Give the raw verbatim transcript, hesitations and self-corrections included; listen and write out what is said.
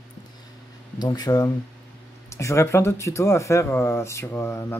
Donc euh, j'aurai plein d'autres tutos à faire euh, sur euh, ma